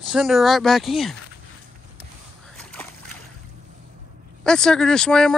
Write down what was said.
Send her right back in. That sucker just swam